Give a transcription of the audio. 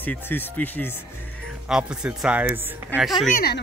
See two species opposite size, actually.